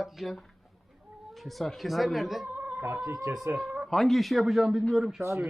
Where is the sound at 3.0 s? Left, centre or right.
Right.